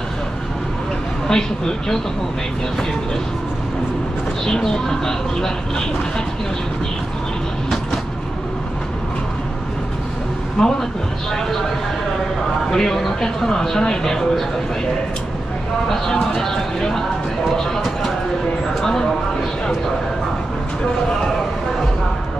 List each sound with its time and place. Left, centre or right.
1.2 s speech: centre
4.5 s speech: centre
10.6 s speech: centre
12.7 s speech: centre
16.3 s speech: centre
18.8 s a sound: centre